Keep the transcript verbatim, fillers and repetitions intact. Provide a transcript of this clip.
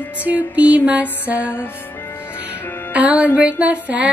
To be myself. I would break my family.